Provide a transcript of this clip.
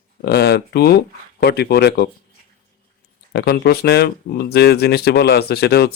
244 একক। এখন প্রশ্নে যে জিনিসটি বলা আছে সেটা হচ্ছে।